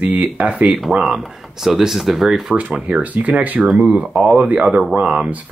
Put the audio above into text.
The F8 ROM. So this is the very first one here. So you can actually remove all of the other ROMs.